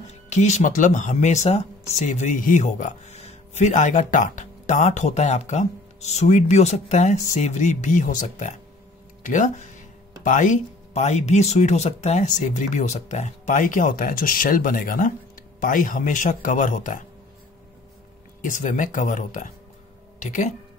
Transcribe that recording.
कीश मतलब हमेशा सेवरी ही होगा। फिर आएगा टाट। टाट होता है आपका स्वीट भी हो सकता है, सेवरी भी हो सकता है। क्लियर। पाई, पाई भी स्वीट हो सकता है, सेवरी भी हो सकता है। पाई क्या होता है, जो शेल बनेगा ना, पाई हमेशा कवर होता है, इस वे में कवर होता है, ठीक है।